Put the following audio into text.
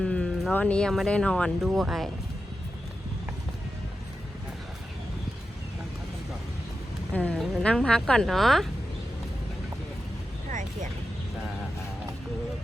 แล้ววันนี้ยังไม่ได้นอนด้วย เออ นั่งพักก่อนเนาะ ถ่ายเขียน สาธุ